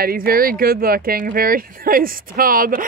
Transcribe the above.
He's very good looking, very nice tub.